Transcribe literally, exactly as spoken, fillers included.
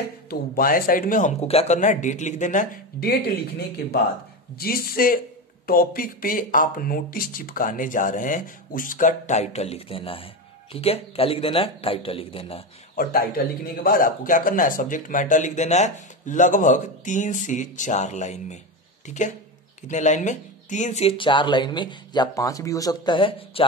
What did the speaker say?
तो बाएं साइड में हमको क्या करना है, डेट लिख देना है। डेट लिखने के बाद जिस टॉपिक पे आप नोटिस चिपकाने जा रहे हैं उसका टाइटल लिख देना है। ठीक है, क्या लिख देना है, टाइटल लिख देना है। और टाइटल लिखने के बाद आपको क्या करना है, सब्जेक्ट मैटर लिख देना है, लगभग तीन से चार लाइन में। ठीक है, कितने लाइन में, तीन से चार लाइन में, या पांच भी हो सकता है, चार।